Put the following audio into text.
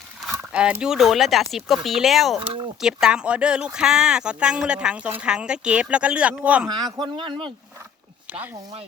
อยู่โดนแล้วจ้ะ 10 กว่าปีแล้ว โอ้ เก็บตามออเดอร์ลูกค้า เขาสั่งมื้อละถังสองถังก็เก็บ แล้วก็เลือกพร้อม หาคนงานมาตักหม่องไม้